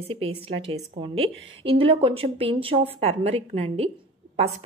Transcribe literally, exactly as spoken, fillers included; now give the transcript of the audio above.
పేస్ట్లా చేసుకోండి. ఇందులో కొంచెం pinch of turmeric నండి, పసుపు.